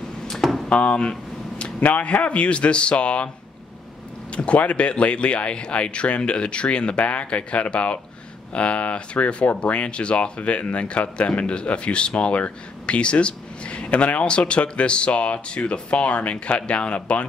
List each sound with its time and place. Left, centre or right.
0.4 s a sound: centre
0.7 s speech: left
4.3 s speech: left